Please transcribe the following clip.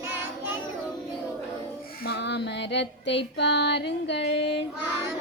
மாமரத்தை பாருங்கள்.